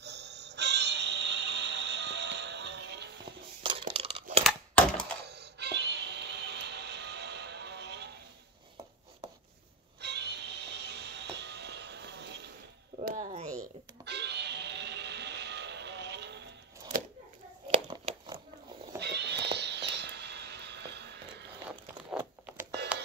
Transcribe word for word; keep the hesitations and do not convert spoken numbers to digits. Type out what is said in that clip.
Right.